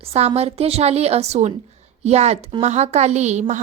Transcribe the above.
सामर्थ्यशाली असून यात महाकाली.